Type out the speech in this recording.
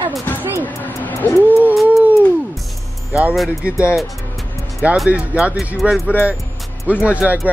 Ever seen. Ooh. Y'all ready to get that? Y'all think she ready for that? Which one should I grab?